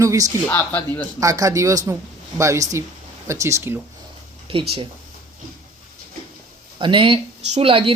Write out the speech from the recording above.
20 kilo? આખા દિવસ. આખા દિવસનું 22થી 25 કિલો, ઠીક છે. અને શું લાગી?